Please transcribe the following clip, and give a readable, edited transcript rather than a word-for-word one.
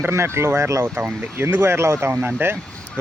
ఇంటర్నెట్లో వైరల్ అవుతూ ఉంది. ఎందుకు వైరల్ అవుతూ ఉందంటే,